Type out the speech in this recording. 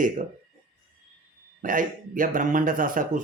येतं. या ब्रह्मांडाचा असा.